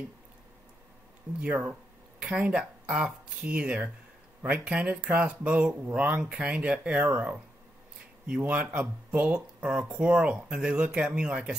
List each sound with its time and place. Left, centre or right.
1.4 s speech: centre
8.4 s speech: centre